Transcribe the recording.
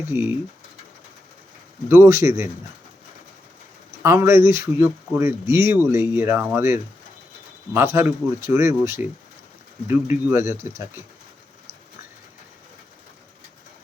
কি, দোষ এদের না, আমরা এদের সুযোগ করে দিই বলেই এরা আমাদের মাথার উপর চড়ে বসে ডুগডুগি বাজাতে থাকে।